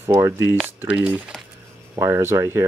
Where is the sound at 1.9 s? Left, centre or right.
Right.